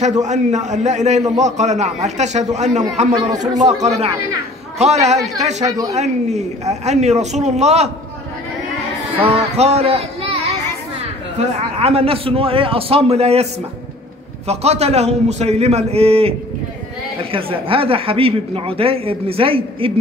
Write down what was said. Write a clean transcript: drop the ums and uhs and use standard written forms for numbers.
أن لا إله إلا الله؟ قال نعم. هل تشهد أن محمد رسول الله؟ قال نعم. قال هل تشهد أني رسول الله؟ فقال، فعمل نفسه ان هو إيه؟ أصم لا يسمع. فقتله مسيلمة الايه؟ الكذاب. هذا حبيب بن عدي بن زيد ابن.